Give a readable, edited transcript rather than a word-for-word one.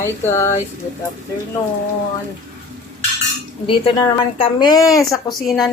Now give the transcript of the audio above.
Hi guys, good afternoon. Dito na naman kami sa kusina.